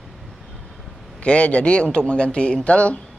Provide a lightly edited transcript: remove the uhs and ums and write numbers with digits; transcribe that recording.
Oke, jadi untuk mengganti Intel,